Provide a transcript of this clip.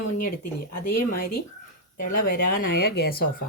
മുന്നേ എടുത്തില്ലേ, അതേമാതിരി തിള വരാനായ ഗ്യാസ് ഓഫാക്കും.